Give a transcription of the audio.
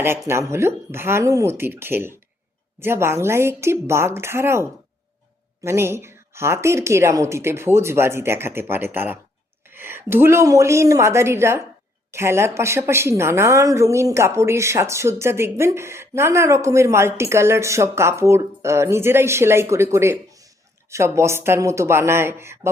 আর এক নাম হলো ভানুমতির খেল, যা বাংলায় একটি বাগধারাও, মানে হাতের কেরামতিতে ভোজবাজি দেখাতে পারে তারা। ধুলো মলিন মাদারিরা খেলার পাশাপাশি নানান রঙিন কাপড়ের সাজসজ্জা দেখবেন, নানা রকমের মাল্টি কালার সব কাপড় নিজেরাই সেলাই করে করে সব বস্তার মতো বানায় বা।